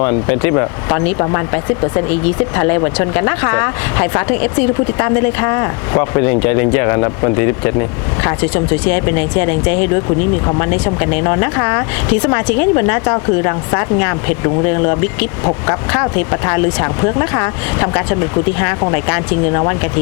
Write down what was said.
มาณ80อะ ตอนนี้ประมาณ 80%อีก 20ทะเลวันชนกันนะคะให้ฝากถึง FC และผู้ติดตามได้เลยค่ะ ควักเป็นแรงใจแรงเชียร์กันครับวันที่17นี้ ค่ะช่วยชมช่วยเชียร์ให้เป็นแรงเชียร์แรงใจให้ด้วยคุณนี่มีความมั่นได้ชมกันแน่นอนนะคะ ที่สมาชิกให้อยู่บนหน้าจอคือรังซัดงามเพชรรุงเรืองเรือบิ๊กกิฟพบกับข้าวเทปประทานหรือฉางเพือกนะคะทำการชมเป็นคู่ที่ 5 ของรายการชิงเงินรางวัลกันที่